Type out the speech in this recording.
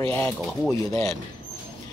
Angle, who are you then?